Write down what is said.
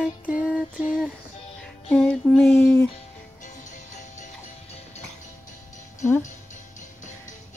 It me. Huh?